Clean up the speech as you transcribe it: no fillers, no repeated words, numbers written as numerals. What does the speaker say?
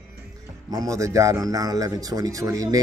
My mother died on 9/11/2020.